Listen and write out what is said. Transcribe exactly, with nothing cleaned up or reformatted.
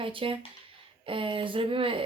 Słuchajcie, e, zrobimy.